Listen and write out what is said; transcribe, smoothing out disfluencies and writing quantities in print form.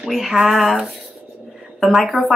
We have the